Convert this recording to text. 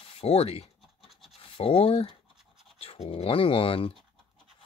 40, 4, 21,